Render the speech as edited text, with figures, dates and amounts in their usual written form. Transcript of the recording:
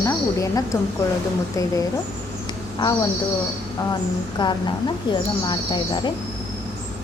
ಉಡಿಯನ್ನು ತುಂಬಿಕೊಳ್ಳೋದು ಮುತ್ತೈದೆಯರು. ಆ ಒಂದು ಕಾರಣವನ್ನು ಇವಾಗ ಮಾಡ್ತಾ ಇದ್ದಾರೆ.